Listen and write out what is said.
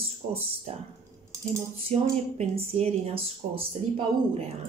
Nascosta, emozioni e pensieri nascoste, di paure anche.